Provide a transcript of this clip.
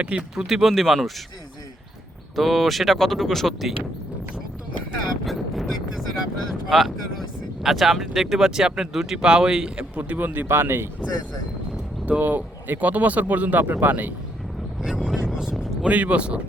কি প্রতিবন্ধী মানুষ? জি জি। তো সেটা কতটুকু সত্যি? সত্য মানে আপনি তো দেখতেছেন, আপনাদের সম্মুখে রয়েছে। আচ্ছা, আমি দেখতে পাচ্ছি আপনার দুটি পা ওই প্রতিবন্ধী, পা নেই। জি জি। তো এই কত বছর পর্যন্ত আপনার পা নেই? এই 19 বছর। 19 বছর।